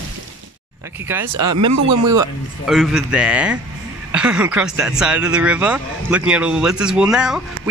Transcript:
Okay guys, remember when we were over there, across that side of the river, looking at all the lizards? Well, now we